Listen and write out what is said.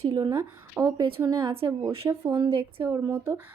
ছিল না, ও পেছনে আছে বসে ফোন দেখছে ওর মতো।